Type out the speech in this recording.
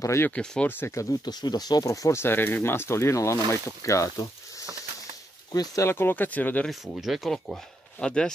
Io che forse è caduto su da sopra, forse era rimasto lì e non l'hanno mai toccato. Questa è la collocazione del rifugio, eccolo qua. Adesso.